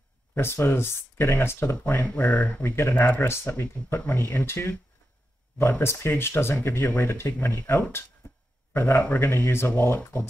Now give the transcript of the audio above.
This was getting us to the point where we get an address that we can put money into, but this page doesn't give you a way to take money out. For that, we're going to use a wallet called